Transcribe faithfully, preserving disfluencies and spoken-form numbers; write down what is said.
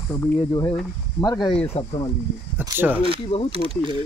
तब ये जो है मर गए ये सब, समझ लीजिए। अच्छा। कैजुअलिटी बहुत होती है।